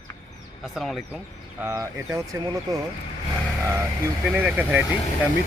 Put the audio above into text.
আসসালামু আলাইকুম। এটা হচ্ছে মূলত ইউক্রেনের একটা ভ্যারাইটি। এটা।